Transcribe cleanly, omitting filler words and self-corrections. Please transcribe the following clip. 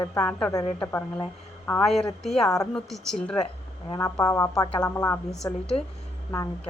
பேண்ட்டோட ரேட்டை பாருங்களேன், 1600 சில்லற. வேணாப்பா வாப்பா கிளம்பலாம் அப்படின்னு சொல்லிட்டு நாங்கள்.